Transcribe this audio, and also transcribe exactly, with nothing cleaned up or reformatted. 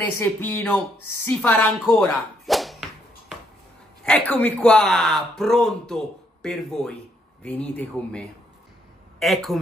Presepino si farà ancora. Eccomi qua, pronto per voi. Venite con me. Eccomi.